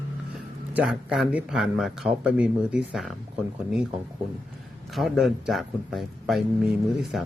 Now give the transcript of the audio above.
จากการที่ผ่านมาเขาไปมีมือที่สามคนคนนี้ของคุณ เขาเดินจากคุณไปไปมีมือที่สาม